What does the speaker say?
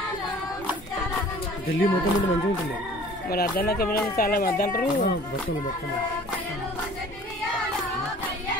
ఢిల్లీ మొత్తం మంచిగా ఉంటుంది. మరి అద్దన్న కెమెరా చాలా మధ్య అంటారు. మొత్తం.